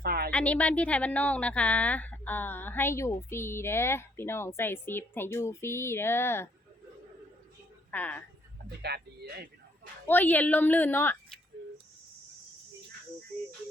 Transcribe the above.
อันนี้บ้านพี่ไทยบ้านนอกนะคะ ให้อยู่ฟรีเด้อพี่น้องใส่ซิปให้อยู่ฟรีเด้อ ค่ะ บรรยากาศดีเลยพี่น้อง โอ้ยเย็นลมลื่นเนาะ